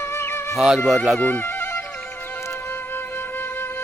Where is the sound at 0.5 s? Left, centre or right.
Centre.